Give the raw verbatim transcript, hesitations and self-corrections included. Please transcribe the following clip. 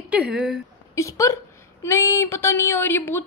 देखते हैं इस पर। नहीं पता नहीं यार, ये बहुत।